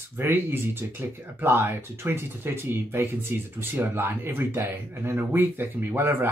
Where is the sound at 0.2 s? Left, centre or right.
Right.